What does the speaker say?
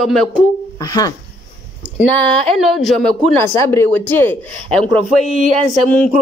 Dwɔmaku aha. Na ɛna Dwɔmaku na saa bere wɔtie nkurɔfoɔ yi nsɛm nkuro.